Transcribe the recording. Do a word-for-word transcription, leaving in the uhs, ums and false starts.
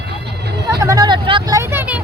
કે મને ઓલો ટ્રક લઈ દે ને.